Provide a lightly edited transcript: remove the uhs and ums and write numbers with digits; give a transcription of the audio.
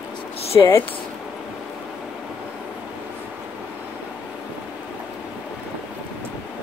Shit.